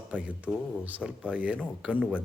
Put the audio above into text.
ಆಗಿತ್ತು, ಸ್ವಲ್ಪ ಏನೋ ಕಣ್ಣು.